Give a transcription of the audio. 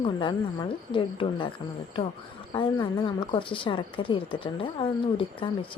കൊണ്ടാണ് നമ്മൾ ലഡ്ഡു ഉണ്ടാക്കുന്നത് കേട്ടോ. അതിന് തന്നെ നമ്മൾ കുറച്ച് ശർക്കര എടുത്തിട്ടുണ്ട്. അതൊന്ന് ഉരുക്കാൻ വെച്ച്.